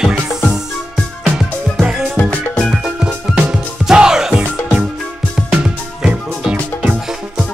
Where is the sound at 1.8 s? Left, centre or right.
Centre.